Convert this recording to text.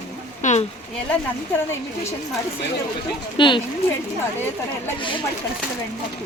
ಎಲ್ಲ ನನ್ನ ಥರನೇ ಇಮಿಟೇಷನ್ ಮಾಡಿ ಸೀರೆ ಉಟ್ಟು, ನಾನು ಹೆಂಗೆ ಹೇಳ್ತೀನೋ ಅದೇ ಥರ ಎಲ್ಲ ವಿಡಿಯೋ ಮಾಡಿ ಕಳಿಸಿದಾರೆ ಹೆಣ್ಮಕ್ಳು.